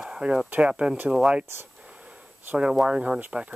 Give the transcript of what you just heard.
I got to tap into the lights, so I got a wiring harness back here.